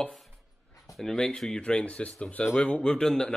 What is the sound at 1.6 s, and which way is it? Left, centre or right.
Speech, left.